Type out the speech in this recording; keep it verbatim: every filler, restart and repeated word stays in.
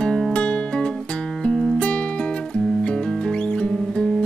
(no speech)